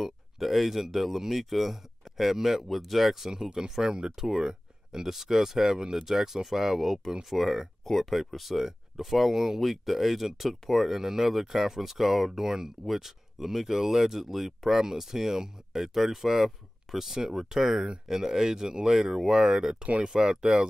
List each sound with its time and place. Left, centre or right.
0.0 s speech: centre
3.3 s speech: right
15.9 s speech: centre
19.8 s speech: right
20.2 s speech: right